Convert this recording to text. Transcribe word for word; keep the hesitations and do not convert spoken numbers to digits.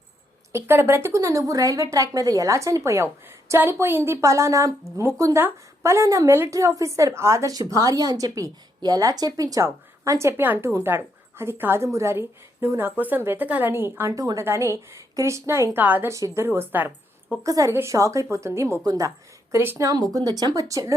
ఇక్కడ బ్రతుకున్న నువ్వు railway track మీద ఎలా చనిపోయావు? చనిపోయింది పలానా ముకుంద, పలానా మిలిటరీ ఆఫీసర్ ఆదర్శ్ భార్య అని చెప్పి ఎలా చెప్పించావు అని చెప్పి అంటూ ఉంటాడు. అది కాదు మురారి, నువ్వు నా కోసం వెతకాలని అంటూ ఉండగానే కృష్ణ ఇంకా ఆదర్శ్ ఇద్దరు వస్తారు. ఒక్కసారిగా షాక్ అయిపోతుంది ముకుంద. కృష్ణ ముకుంద చెంప చెల్లు.